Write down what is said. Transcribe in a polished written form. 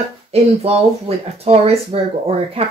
Involved with a Taurus, Virgo, or a Capricorn.